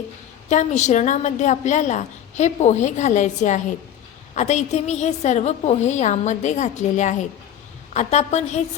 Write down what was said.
त्या मिश्रणामध्ये आपल्याला हे पोहे घालायचे आहेत. आता इथे मी हे सर्व पोहे यामध्ये घातलेले आहेत. आता आपण हे